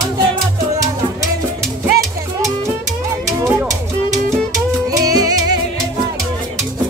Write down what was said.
¿Dónde va toda la gente? Gente, gente, gente. En el valle.